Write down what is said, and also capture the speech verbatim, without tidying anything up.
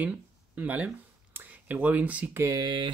¿Vale? El webbing sí que.